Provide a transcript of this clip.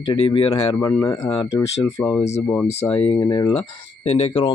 Teddy bear, hair bun, artificial flowers, bonsai ഇങ്ങനെയുള്ള ഇതിന്റെയൊക്കെ raw.